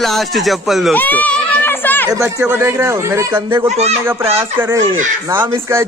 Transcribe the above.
Last चप्पल दोस्तों। ये बच्चे को देख रहे हो, मेरे कंधे को तोड़ने का प्रयास कर रहे हैं। नाम इसका है।